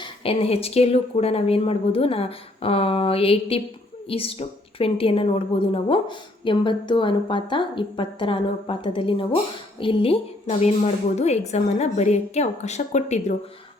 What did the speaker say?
NHKಯಲ್ಲೂ ಕೂಡ ನಾವೇನು ಮಾಡ್ಬೋದು, 80:20ಯನ್ನು ನೋಡ್ಬೋದು ನಾವು. 80:20ರ ಅನುಪಾತದಲ್ಲಿ ನಾವು ಇಲ್ಲಿ ನಾವೇನು ಮಾಡ್ಬೋದು, ಎಕ್ಸಾಮನ್ನು ಬರೆಯೋಕ್ಕೆ ಅವಕಾಶ ಕೊಟ್ಟಿದ್ದರು.